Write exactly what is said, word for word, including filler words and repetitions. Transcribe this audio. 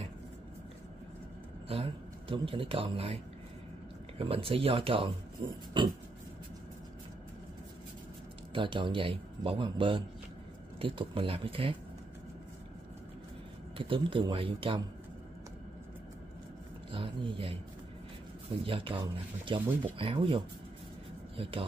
Đó, túm cho nó tròn lại. Rồi mình sẽ do tròn. Do tròn vậy, bỏ qua một bên. Tiếp tục mình làm cái khác. Cái túm từ ngoài vô trong. Đó, như vậy. Mình do tròn nè, mình cho miếng bột áo vô. Do tròn.